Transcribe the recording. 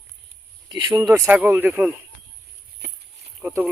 কি সুন্দর ছাগল দেখুন, কতগুলো।